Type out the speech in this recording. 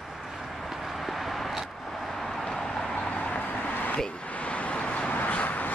B.